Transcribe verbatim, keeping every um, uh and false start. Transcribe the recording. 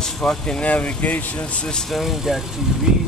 Fucking navigation system, got T V.